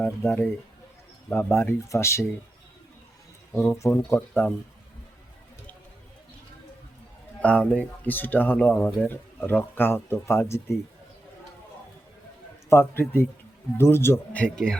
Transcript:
ধারে বা বাড়ির পাশে রোপণ করতাম, তাহলে কিছুটা হলেও আমাদের রক্ষা হতো প্রাকৃতিক দুর্যোগ থেকে।